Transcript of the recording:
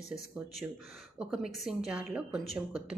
చేసేసుకోవచ్చు. ఒక మిక్సింగ్ జార్లో కొంచెం కొత్తిమీర.